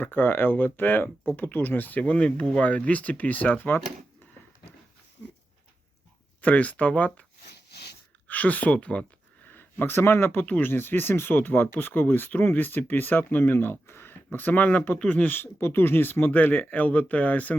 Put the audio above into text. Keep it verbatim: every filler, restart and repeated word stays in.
Л В Т по потужності вони бувають двісті п'ятдесят ват, триста ват, шістсот ват. Максимальна потужність вісімсот ват, пусковий струм двісті п'ятдесят номінал. Максимальна потужність, потужність моделі L V T A S N.